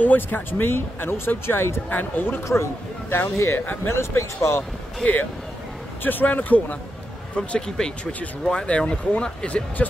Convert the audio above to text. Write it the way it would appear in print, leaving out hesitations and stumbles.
Always catch me and also Jade and all the crew down here at Miller's Beach Bar, here, just round the corner from Tiki Beach, which is right there on the corner. Is it just